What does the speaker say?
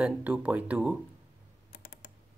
2.2.